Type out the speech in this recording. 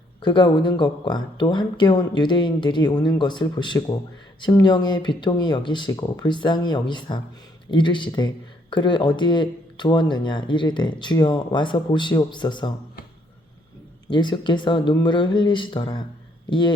그가 우는 것과 또 함께 온 유대인들이 우는 것을 보시고 심령에 비통히 여기시고 불쌍히 여기사 이르시되 그를 어디에 두었느냐. 이르되 주여 와서 보시옵소서. 예수께서 눈물을 흘리시더라. 이에.